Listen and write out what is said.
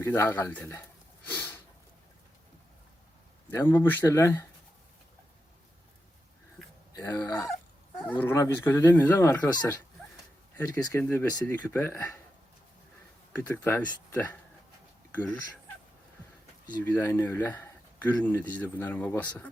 Daha kaliteli. Değil mi bu işler lan? Ya, vurguna biz kötü demiyoruz ama arkadaşlar, herkes kendi beslediği küpe bir tık daha üstte görür. Bizimki de aynı öyle. Gürün neticede bunların babası.